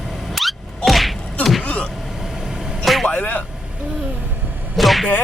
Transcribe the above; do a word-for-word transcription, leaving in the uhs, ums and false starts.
โอ้เออ ไม่ไหวแล้ว ยอมแพ้